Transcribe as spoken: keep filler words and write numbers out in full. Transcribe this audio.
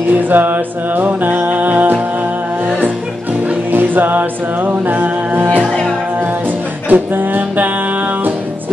These are so nice. These are so nice. Get them down.